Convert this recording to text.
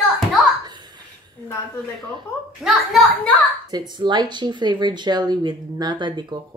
No. Nata de coco? No. It's lychee flavored jelly with nata de coco.